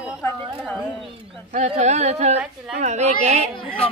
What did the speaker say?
Thử, thử, thử. Mà về ghé.